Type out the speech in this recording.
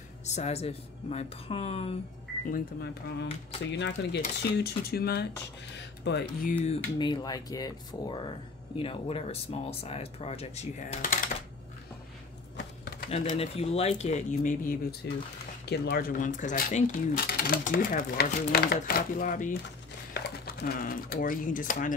Size of my palm, length of my palm. So you're not going to get too much, but you may like it for, you know, whatever small size projects you have. And then if you like it, you may be able to get larger ones, because I think you do have larger ones at Hobby Lobby, or you can just find